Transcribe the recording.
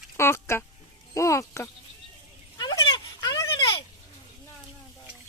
অক্কা ও অক্কা। আমাকে দে, আমাকে দে।